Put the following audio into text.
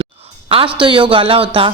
आज तो योग आला होता.